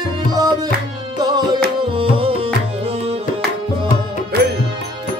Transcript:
Hey.